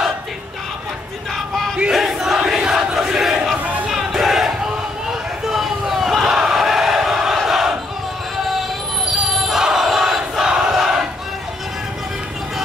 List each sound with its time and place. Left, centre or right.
1.9 s battle cry: centre
5.5 s battle cry: centre
9.5 s battle cry: centre